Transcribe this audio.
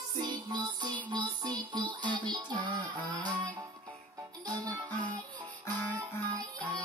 See you, see you, see you every time. And I.